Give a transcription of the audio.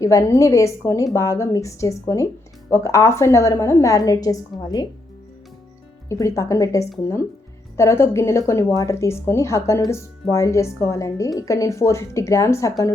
ఇవన్నీ వేసుకొని బాగా మిక్స్ చేసుకొని ఒక half an hour మనం మ్యారినేట్ చేసుకోవాలి. ఇప్పుడు ఇది పక్కన పెట్టేసుకుందాం. తర్వాత ఒక గిన్నెలో కొన్ని వాటర్ తీసుకొని hakka noodles boil చేసుకోవాలండి. ఇక్కడ నేను 450 గ్రామ్స్ హక్కా.